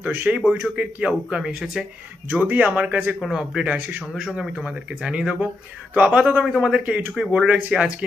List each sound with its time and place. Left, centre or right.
0.0 s speech: right
3.2 s speech: centre
4.1 s speech: centre
6.4 s speech: centre